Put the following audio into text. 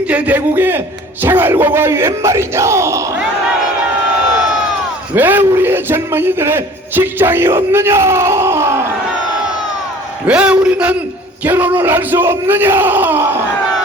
대국의 생활고가 웬 말이냐? 왜 우리의 젊은이들의 직장이 없느냐? 왜 우리는 결혼을 할 수 없느냐?